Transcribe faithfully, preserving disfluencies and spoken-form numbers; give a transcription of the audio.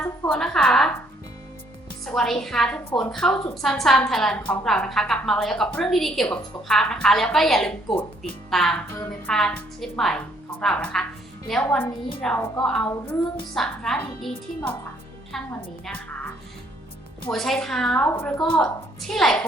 ทุกคนนะคะ สวัสดีค่ะทุกคนเข้าสู่ซันซันไทยแลนด์ของเรานะคะ กลับมาแล้วกับเรื่องดีๆเกี่ยวกับสุขภาพนะคะ แล้วก็อย่าลืมกดติดตามเพื่อไม่พลาดคลิปใหม่ของเรานะคะ แล้ววันนี้เราก็เอาเรื่องสาระดีๆที่มาฝากทุกท่านวันนี้นะคะ หัวไชเท้าแล้วก็ที่หลายคน